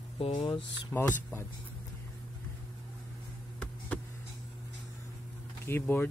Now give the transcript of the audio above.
Tapos mousepad, keyboard.